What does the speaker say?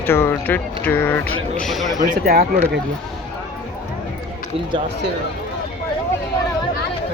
ಒಂದ್ಸತಿ ಹಾಕಿ ನೋಡಕ್ಕೆ ಇಲ್ಲಿ ಜಾಸ್ತಿ.